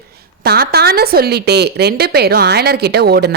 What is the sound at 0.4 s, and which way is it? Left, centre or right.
A woman's voice, right.